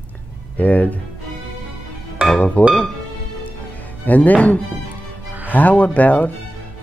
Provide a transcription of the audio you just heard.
Add olive oil. And then, how about